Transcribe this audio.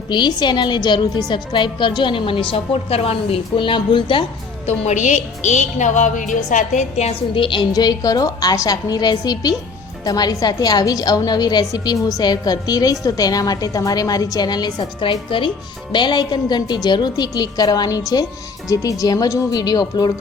Please ચેનલને જરૂરથી subscribe કરજો અને મને સપોર્ટ કરવાનું બિલકુલ ના ભૂલતા. તો મળીએ એક નવા વિડીયો સાથે, ત્યાં સુધી એન્જોય કરો આ શાકની રેસીપી. તમારી સાથે આવી જ અવનવી રેસીપી હું શેર કરતી રહીશ, તો તેના માટે તમારે મારી ચેનલને સબસ્ક્રાઈબ કરી બેલ આઇકન ઘંટી જરૂરથી ક્લિક કરવાની છે, જેથી જેમ જ હું વિડીયો અપલોડ